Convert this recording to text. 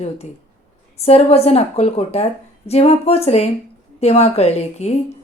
होती. सर्वजण अक्कलकोटात जेव्हा पोचले तेव्हा कळले की.